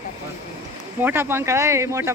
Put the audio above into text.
मोठा पंखा आहे, मोठा.